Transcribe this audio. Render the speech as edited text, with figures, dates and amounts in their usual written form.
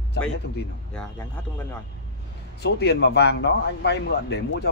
Chặn hết thông tin rồi. Dạ, chặn hết thông tin rồi. Số tiền mà vàng đó anh vay mượn để mua cho.